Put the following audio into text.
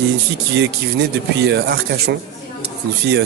Une fille qui venait depuis Arcachon, une fille